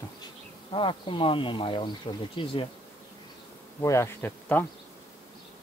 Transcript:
Acum nu mai iau nicio decizie. Voi aștepta.